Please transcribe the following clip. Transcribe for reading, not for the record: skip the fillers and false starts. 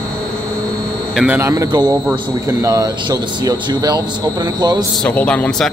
And then I'm going to go over so we can show the CO2 valves open and close. So hold on one sec.